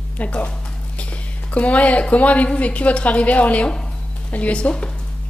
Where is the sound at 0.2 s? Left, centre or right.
Left.